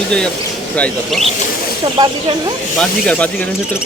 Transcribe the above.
অনুযায়ী প্রাইস আপা? সব বাজিকার না? বাজিগারের ভেতরে।